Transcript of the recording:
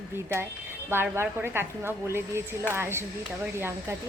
বিদায়। বারবার করে কাকিমা বলে দিয়েছিল আসবি, তারপর রিয়াঙ্কাদি।